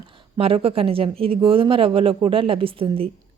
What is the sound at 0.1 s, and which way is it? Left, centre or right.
A woman's voice, right.